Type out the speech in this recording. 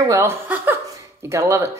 Well, you gotta love it.